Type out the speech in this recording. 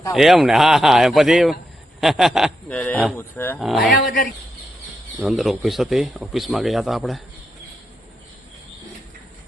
એમ ને? હા, એમ પછી. એવું છે. હા. અંદર ઓફિસ હતી, ઓફિસમાં ગયા હતા આપણે.